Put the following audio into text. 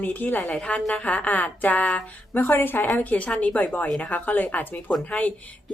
ที่หลาย ๆ ท่านนะคะ อาจจะไม่ค่อยได้ใช้แอปพลิเคชันนี้บ่อย ๆ นะคะ ก็เลยอาจจะมีผลให้